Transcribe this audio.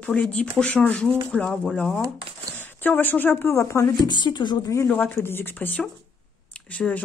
Pour les 10 prochains jours, là, voilà. Tiens, on va changer un peu, on va prendre le Dixit aujourd'hui, l'oracle des expressions. J'en